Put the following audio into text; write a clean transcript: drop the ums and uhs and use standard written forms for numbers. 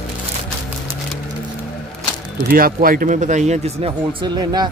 तो जी आपको आइटमें बताई हैं, जिसने होलसेल लेना है।